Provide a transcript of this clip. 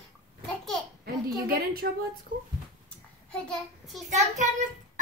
Look it. And do you get in trouble at school? Sometimes.